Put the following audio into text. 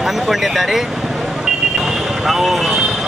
ಹಮ್ಮಿಕೊಂಡಿದ್ದಾರೆ. ನಾವು.